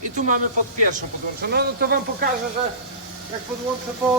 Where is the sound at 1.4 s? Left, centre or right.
Right.